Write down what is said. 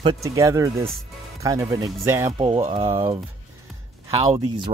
Put together this kind of an example of how these